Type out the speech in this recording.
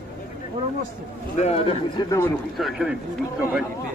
لا لا 50 لا والو 25.